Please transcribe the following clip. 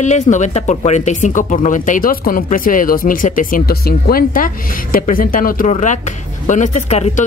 90 por 45 por 92 con un precio de 2,750. Te presentan otro rack. Bueno, este es carrito.